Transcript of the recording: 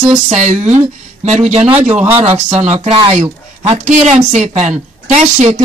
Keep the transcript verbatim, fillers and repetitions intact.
Összeül, mert ugye nagyon haragszanak rájuk. Hát kérem szépen, tessék.